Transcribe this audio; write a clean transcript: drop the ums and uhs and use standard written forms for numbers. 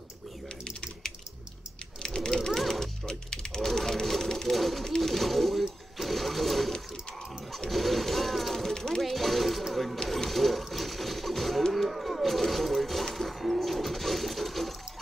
Command me. Where shall I strike? Our time is short. I'm awake. I'm awake. Where shall I strike? My strength is yours. I'm awake. I'm awake.